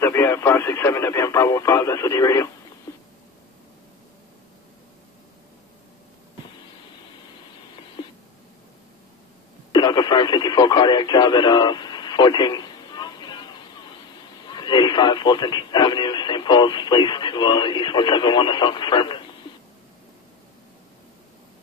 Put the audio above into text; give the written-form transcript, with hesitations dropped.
WM 567, WM 515, SOD radio. I'll confirm 54 cardiac job at 1485 Fulton Avenue, St. Paul's Place to East 171. That's all confirmed.